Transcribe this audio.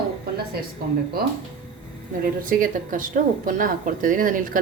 ಉಪ್ಪನ್ನು ಸೇರಿಸ್ಕೊಬೇಕು. ನೋಡಿ, ರುಚಿಗೆ ತಕ್ಕಷ್ಟು ಉಪ್ಪನ್ನು ಹಾಕ್ಕೊಳ್ತಿದ್ದೀನಿ ನಾನು ಇಲ್ಲಿ.